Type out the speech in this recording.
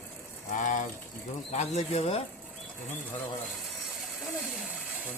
আর যখন কাজ লেগে যাবে তখন ঘরে ভাড়া।